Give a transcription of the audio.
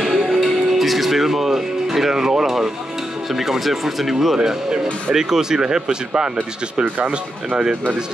De skal spille mod et eller andet lortehold, som de kommer til at fuldstændig udradere. Er det ikke god stil at heppe på sit barn, når de skal spille Counter, når de skal